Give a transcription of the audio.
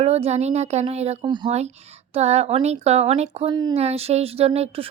জানি না কেন এরকম হয়। তো অনেকক্ষণ সেই জন্য একটু।